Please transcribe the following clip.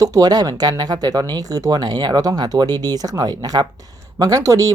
ทุกตัวได้เหมือนกันนะครับ แต่ตอนนี้คือตัวไหนเนี่ยเราต้องหาตัวดีๆสักหน่อยนะครับ บางครั้งตัวดี